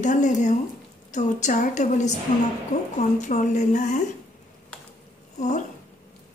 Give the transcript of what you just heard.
मैदा ले रहे हो तो 4 टेबल स्पून आपको कॉर्नफ्लोर लेना है और।